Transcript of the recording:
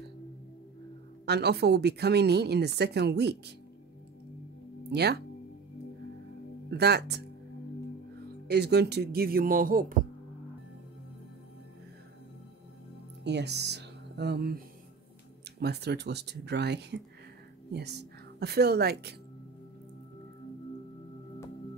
An offer will be coming in in the second week. Yeah, that is going to give you more hope. Yes, my throat was too dry. Yes, I feel like